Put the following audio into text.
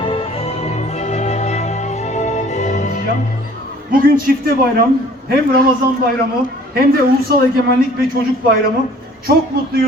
Bugün çifte bayram, hem Ramazan bayramı hem de Ulusal Egemenlik ve Çocuk Bayramı. Çok mutluyum.